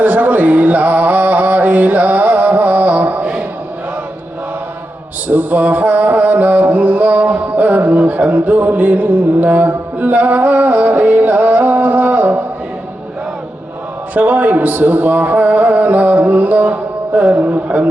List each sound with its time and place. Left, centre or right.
0.0 s music: right
5.3 s music: right
14.1 s music: right